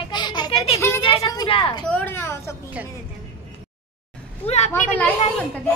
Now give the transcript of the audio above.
कर दे, भीग जाएगा पूरा। छोड़ ना, सब भीगने देते हैं। पूरा अपने भी लाइट बंद कर दिया।